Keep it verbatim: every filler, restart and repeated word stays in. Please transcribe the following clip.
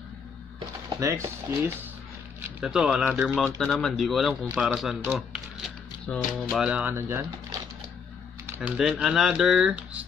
Next is, ito, another mount na naman. Di ko alam kung para saan to. So, bahala ka na dyan. And then, another.